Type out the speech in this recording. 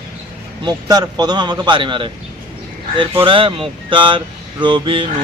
মুক্তার প্রথমে আমাকে বাড়ি মারে, এরপরে মুক্তার, রবি,